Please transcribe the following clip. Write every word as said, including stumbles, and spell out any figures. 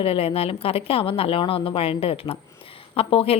എന്നാലും കറിക്കാകുമ്പോൾ നല്ലോണം ഒന്ന് വഴണ്ട് കിട്ടണം. അപ്പോൾ.